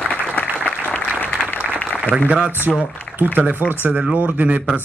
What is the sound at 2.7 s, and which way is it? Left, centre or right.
Speech, centre.